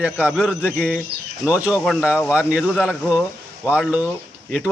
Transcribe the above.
యొక్క అభివృద్ధికి నోచుకోకుండా వారిని ఎదుగుదలకు వాళ్ళు.